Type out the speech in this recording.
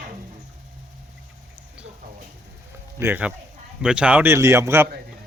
เนี่ยครับ เมื่อเช้านี่เหลี่ยมครับ